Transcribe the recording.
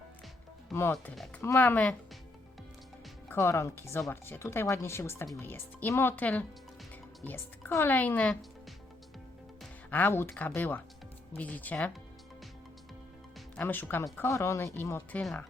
Motylek mamy. Koronki, zobaczcie, tutaj ładnie się ustawiły. Jest i motyl, jest kolejny. A łódka była, widzicie? A my szukamy korony i motyla.